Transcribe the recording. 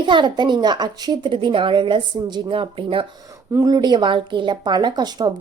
பரிகாரத்தை நீங்கள் அக்ஷய திருதி நாளில் செஞ்சீங்க அப்படின்னா உங்களுடைய வாழ்க்கையில் பண கஷ்டம்.